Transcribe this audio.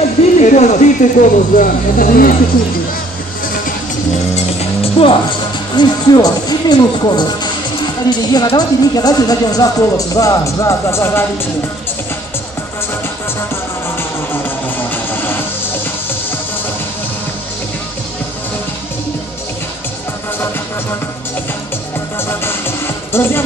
Сбитый конус. Сбитый конус, да. Это 2 секунды. Два. И все. И минус конус. Смотрите, Гена, давайте, Витя, давайте зайдем за полосу, за линию. Друзья.